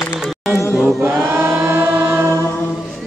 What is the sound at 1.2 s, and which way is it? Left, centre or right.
Choir, right.